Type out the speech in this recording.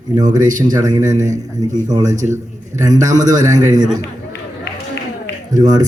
Inauguration ചടങ്ങിന് തന്നെ എനിക്ക് ഈ കോളേജിൽ രണ്ടാമത് വരാൻ കഴിഞ്ഞതിൽ ഒരുപാട്.